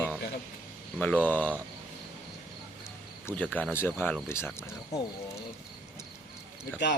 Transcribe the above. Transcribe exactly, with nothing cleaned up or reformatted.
ครับ มารอ ผู้จัดการเอาเสื้อผ้าลงไปซักนะครับ โอ้โห ไม่กล้า